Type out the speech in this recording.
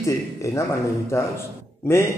Ena bann leritaz, me